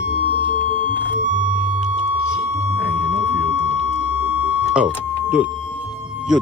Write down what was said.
I ain't hear no fuel going. Oh, do it. You.